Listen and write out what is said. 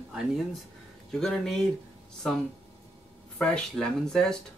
Onions. You're gonna need some fresh lemon zest.